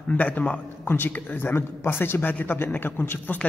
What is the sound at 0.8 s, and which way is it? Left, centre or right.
A man's voice, left.